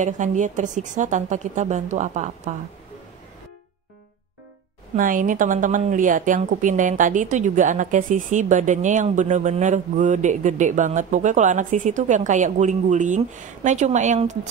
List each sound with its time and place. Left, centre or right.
0.0 s a woman's voice: right
4.9 s a woman's voice: right